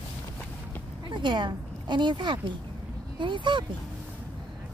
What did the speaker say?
Look at him. And he's happy. And he's happy.